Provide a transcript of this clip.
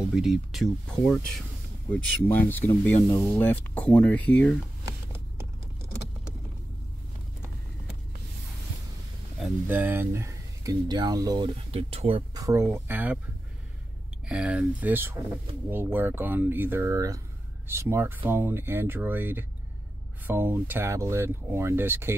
OBD2 port, which mine is going to be on the left corner here. And then you can download the TorquePro app, and this will work on either smartphone, Android phone, tablet, or in this case